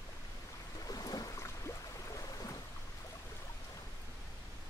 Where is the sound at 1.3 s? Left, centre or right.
Left.